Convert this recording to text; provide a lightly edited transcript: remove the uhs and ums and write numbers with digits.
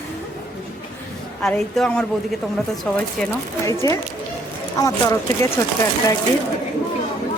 আর এই তো আমার বৌদিকে তোমরা তো সবাই চেনো। এই যে আমার তরফ থেকে ছোট্ট একটা গিফট।